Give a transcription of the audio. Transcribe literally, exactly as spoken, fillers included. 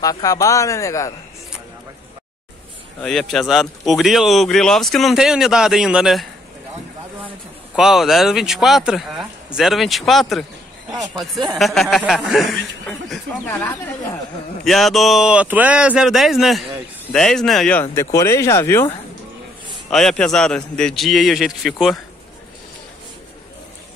Pra acabar, né, negada? Aí é pesado. O Grilo, o Grilovski não tem unidade ainda, né? Qual? zero vinte e quatro? É. zero vinte e quatro? É, pode ser. E a do... A tua é zero dez, né? dez, né? Aí, ó. Decorei já, viu? Aí a pesada. De dia aí, o jeito que ficou.